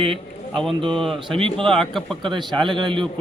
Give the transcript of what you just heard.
ಆ ಒಂದು ಸಮೀಪದ ಅಕ್ಕಪಕ್ಕದ ಶಾಲೆಗಳಲ್ಲಿಯೂ.